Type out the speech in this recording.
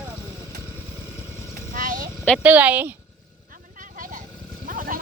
เอื้อยเตย เอามันมาใช่แหละมา